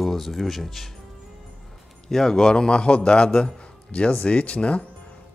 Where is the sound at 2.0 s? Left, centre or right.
Centre.